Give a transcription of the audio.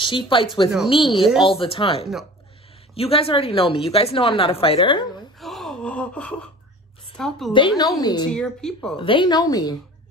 She fights with me all the time. No. You guys already know me. You guys know I'm not a fighter. Stop lying to your people. They know me.